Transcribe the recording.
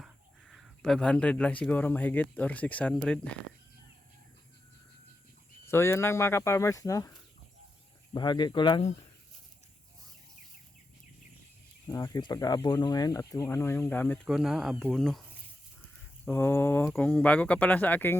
500 lang siguro mahigit or 600. So yun lang mga ka-farmers, no. Bahagi ko lang ang aking pag-aabono ngayon at yung ano yung gamit ko na abono. So kung bago ka pala sa aking